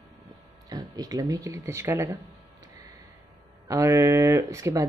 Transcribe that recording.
एक लम्हे के लिए धचका लगा और उसके बाद।